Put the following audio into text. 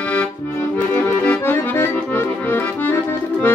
(no speech)